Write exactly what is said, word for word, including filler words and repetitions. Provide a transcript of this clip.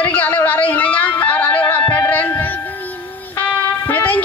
ᱨᱮᱜᱮ ᱟᱞᱮ ᱚᱲᱟᱜ ᱨᱮ ᱦᱤᱱᱟᱹᱧᱟ ᱟᱨ ᱟᱞᱮ ᱚᱲᱟᱜ ᱯᱷᱮᱰ ᱨᱮᱱ ᱢᱤᱛᱟᱹᱧ।